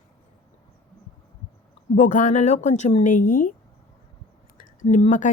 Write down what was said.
బొగానలో కొంచెం నెయ్యి, నిమ్మకాయ.